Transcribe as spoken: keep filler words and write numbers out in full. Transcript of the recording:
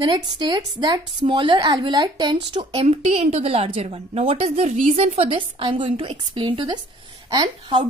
Then it states that smaller alveoli tends to empty into the larger one. Now what is the reason for this? I am going to explain to this and how.